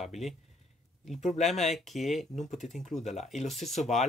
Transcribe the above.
Il problema è che non potete includerla e lo stesso vale.